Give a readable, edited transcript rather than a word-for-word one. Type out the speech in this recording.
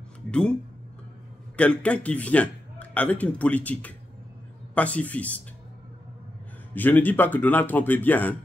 D'où quelqu'un qui vient avec une politique pacifiste. Je ne dis pas que Donald Trump est bien, hein.